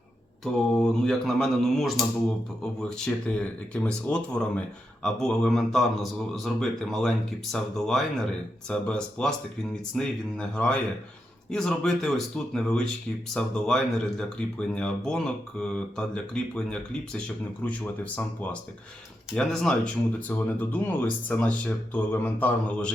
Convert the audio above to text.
То, ну, як на мене, ну, можна було б облегчити якимись отворами або елементарно зробити маленькі псевдолайнери. Це АБС пластик, він міцний, він не грає. І зробити ось тут невеличкі псевдолайнери для кріплення бонок та для кріплення кліпси, щоб не вкручувати в сам пластик. Я не знаю, чому до цього не додумались, це начебто елементарно.